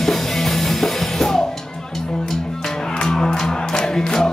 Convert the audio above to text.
Let me go.